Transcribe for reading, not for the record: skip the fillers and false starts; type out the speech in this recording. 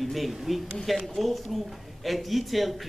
Made. We can go through a detailed.